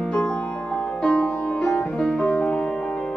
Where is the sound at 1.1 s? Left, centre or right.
Centre.